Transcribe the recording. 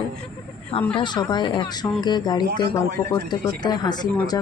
আমরা সবাই একসঙ্গে গাড়িতে গল্প করতে করতে হাসি মজা।